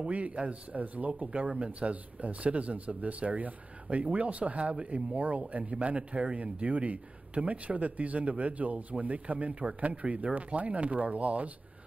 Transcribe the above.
We, as local governments, as citizens of this area, we also have a moral and humanitarian duty to make sure that these individuals, when they come into our country, they're applying under our laws.